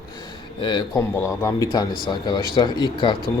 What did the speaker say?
kombolardan bir tanesi arkadaşlar. İlk kartımız.